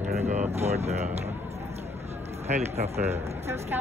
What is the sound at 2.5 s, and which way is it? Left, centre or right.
Speech, centre.